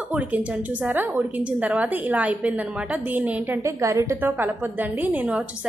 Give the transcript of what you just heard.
ఉడికించండి. చూసారా, ఉడికించిన తర్వాత ఇలా అయిపోయిందనమాట. దీన్ని ఏంటంటే గరిటెతో కలపొద్దండి. నేను చూసారా.